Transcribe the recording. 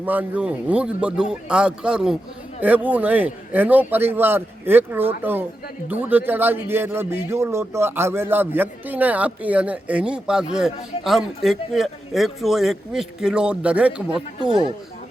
માનજો, હું જ બધું આ કરું એવું નહીં. એનો પરિવાર એક લોટો દૂધ ચડાવી દે એટલે બીજો લોટો આવેલા વ્યક્તિને આપી અને એની પાસે આમ 121 કિલો દરેક વસ્તુઓ.